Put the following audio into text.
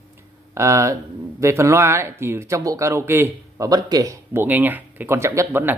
Về phần loa ấy, thì trong bộ karaoke và bất kể bộ nghe nhạc, cái quan trọng nhất vẫn là.